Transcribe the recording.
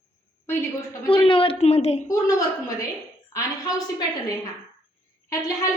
पहिली गोष्ट म्हणजे पूर्ण वर्कमध्ये. पूर्ण वर्कमध्ये आणि हाऊसी पॅटर्न आहे हा. ह्यातले.